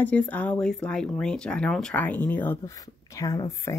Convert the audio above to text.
I just always like ranch. I don't try any other kind of salad.